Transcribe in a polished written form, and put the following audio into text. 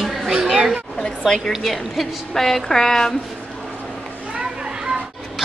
Right there. It looks like you're getting pinched by a crab.